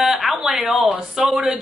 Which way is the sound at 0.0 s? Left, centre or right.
Centre.